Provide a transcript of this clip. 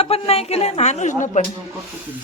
पण नाही केलं ना अनुजनं पण.